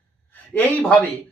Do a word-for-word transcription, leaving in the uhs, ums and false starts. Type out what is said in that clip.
এইভাবে।